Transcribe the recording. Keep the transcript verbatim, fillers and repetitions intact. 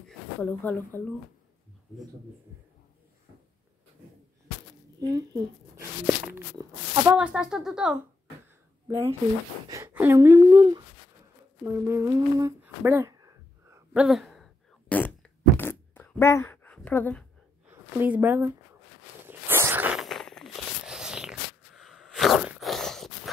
Follow, follow, follow. Mm-hmm. Apa, asta, asta, asta. Brother, brother, brother, brother, please, brother.